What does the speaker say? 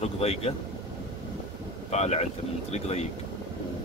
ضيقة، طالع أنت من طريق ضيق.